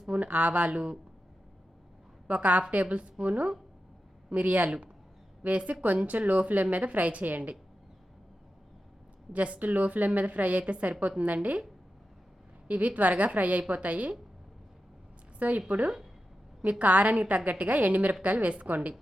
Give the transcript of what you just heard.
Spoon ఆవాలు, ఒక half table spoon మిరియాలు వేసి కొంచెం లో ఫ్లేమ్ మీద ఫ్రై చేయండి. జస్ట్ లో ఫ్లేమ్ మీద ఫ్రై అయితే సరిపోతుందండి. ఇవి త్వరగా ఫ్రై అయిపోతాయి. సో ఇప్పుడు మీ కారానికి తగ్గట్టుగా ఎండుమిరపకాయలు వేసుకోండి.